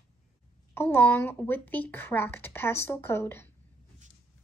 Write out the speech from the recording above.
Along with the cracked pastel code.